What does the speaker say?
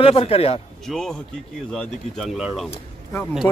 पर कर यार। जो हकीकी आज़ादी की जंग लड़ रहा हूँ।